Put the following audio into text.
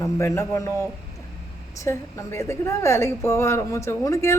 நம்ம என்ன பண்ணுவோம்? ச்சே, நம்ம எதுக்குடா வேலைக்கு போக ஆரம்பிச்சோம்? உனக்கு.